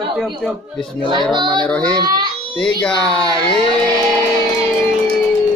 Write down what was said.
Tiup, tiup. Bismillahirrahmanirrahim. 3. Yeay.